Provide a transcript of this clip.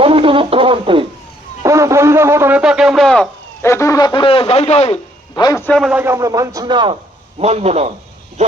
মুখ্যমন্ত্রী, কোন বহিরাগত নেতাকে আমরা এই দুর্গাপুরের জায়গায় ভাইস চেয়ারম্যান জায়গায় আমরা মানছি না, মানব না।